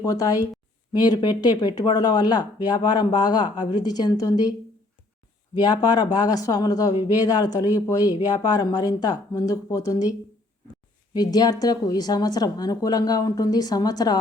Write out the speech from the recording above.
పోతాయి. మీరు పెట్టే పెట్టుబడుల వల్ల వ్యాపారం బాగా అభివృద్ధి చెందుతుంది. వ్యాపార భాగస్వాములతో విభేదాలు తొలగిపోయి వ్యాపారం మరింత ముందుకు పోతుంది. విద్యార్థులకు ఈ సంవత్సరం అనుకూలంగా ఉంటుంది. సంవత్సర.